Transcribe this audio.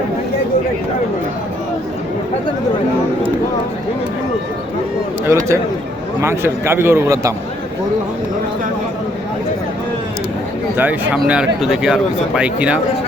এগুলো হচ্ছে মাংসের গাভী গরুগুলোর দাম। যাই সামনে আর একটু দেখি আর কিছু পাই কিনা।